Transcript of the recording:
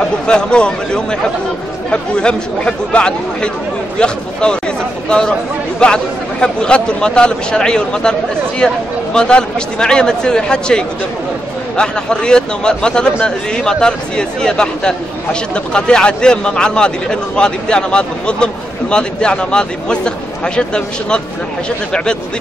يحبوا يفهموهم اللي هم يحبوا يهمشوا ويحبوا يبعدوا ويحيدوا ويخطفوا الثورة ويسرقوا الثورة ويبعدوا ويحبوا يغطوا المطالب الشرعية والمطالب الأساسية مطالب اجتماعية ما تساوي حتى شيء قدام الحكومة. إحنا حريتنا ومطالبنا اللي هي مطالب سياسية بحته، حاجتنا بقطيعه تامة مع الماضي، لأنه الماضي بتاعنا ماضي مظلم، الماضي بتاعنا ماضي موسخ، حاجتنا مش نظف، حاجتنا بعباد نظيفة.